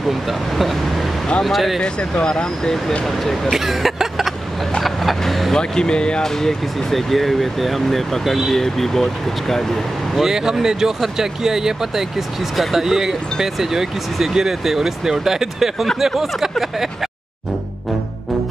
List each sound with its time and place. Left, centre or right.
0.1 s speech: centre
2.1 s speech: left
3.5 s a sound: centre
4.8 s vehicle: centre
5.6 s speech: left
6.4 s speech: centre
10.2 s speech: centre